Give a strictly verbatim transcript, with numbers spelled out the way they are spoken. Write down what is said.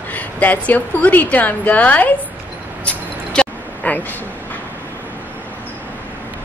That's your foodie time, guys. Action.